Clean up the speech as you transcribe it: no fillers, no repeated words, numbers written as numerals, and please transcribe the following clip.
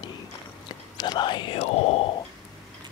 사랑해요.